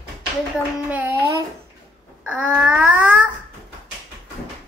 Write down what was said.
We gonna make a.